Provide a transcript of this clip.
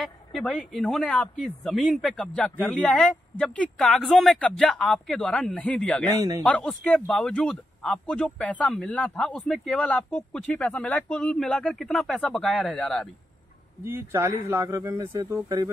कि भाई इन्होंने आपकी जमीन पे कब्जा कर लिया है, जबकि कागजों में कब्जा आपके द्वारा नहीं दिया गया। नहीं। और उसके बावजूद आपको जो पैसा मिलना था उसमें केवल आपको कुछ ही पैसा मिला है। कुल मिलाकर कितना पैसा बकाया रह जा रहा है अभी? जी 40 लाख रुपए में से तो करीबन।